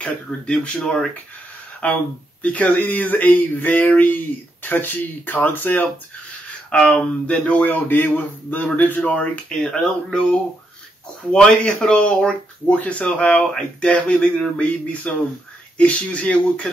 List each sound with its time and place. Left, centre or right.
0.0 s speech: centre
1.8 s speech: left
6.9 s speech: left